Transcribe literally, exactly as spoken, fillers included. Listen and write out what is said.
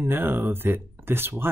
Know that this